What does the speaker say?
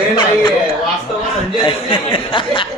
नाही, वास्तव संजय.